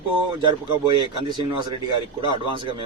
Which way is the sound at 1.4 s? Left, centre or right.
Centre.